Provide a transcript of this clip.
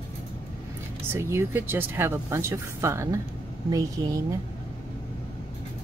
So you could just have a bunch of fun making.